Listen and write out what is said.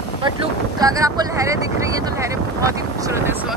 But look, अगर आपको लहरें दिख रही हैं तो लहरें बहुत ही खूबसूरत है इस वक्त।